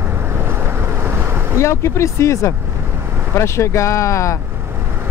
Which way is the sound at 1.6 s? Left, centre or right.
Left.